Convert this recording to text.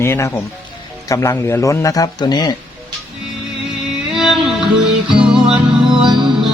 นี้นะผม กำลังเหลือล้นนะครับ ตัวนี้ เสียงคลุยครวนหวน